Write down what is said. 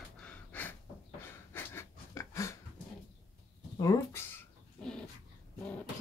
Oops.